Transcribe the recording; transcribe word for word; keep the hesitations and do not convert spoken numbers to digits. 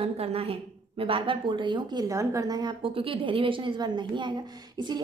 Learn करना है। मैं बार बार बोल रही हूँ कि लर्न करना है आपको, क्योंकि डेरिवेशन इस बार नहीं आएगा, इसीलिए।